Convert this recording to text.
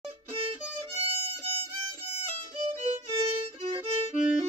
(no speech)